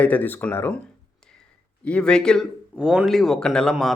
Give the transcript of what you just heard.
అయితే తీసుకున్నారు. ఈ వెహికల్ ఓన్లీ ఒక నెల.